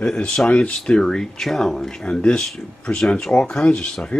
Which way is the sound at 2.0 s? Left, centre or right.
Centre.